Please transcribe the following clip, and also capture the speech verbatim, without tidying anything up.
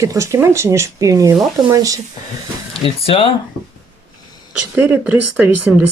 Трошки менше, ніж в півні, і лапи менше. І ця чотири тисячі триста вісімдесят.